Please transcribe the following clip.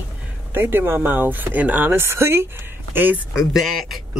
They did my mouth, and honestly, it's back.